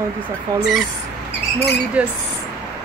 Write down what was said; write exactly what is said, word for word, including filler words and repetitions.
These are followers, no leaders.